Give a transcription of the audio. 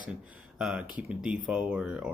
And keeping Defo or